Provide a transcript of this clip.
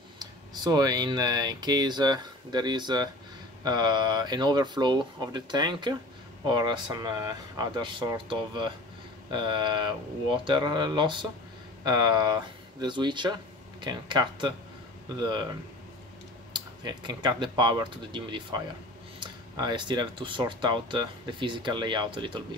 So in case there is an overflow of the tank or some other sort of water loss, the switch can cut the power to the dehumidifier. I still have to sort out the physical layout a little bit.